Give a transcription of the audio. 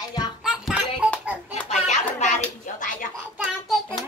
Cho. Đi. Hát bài cháu lên ba đi, vỗ tay cho.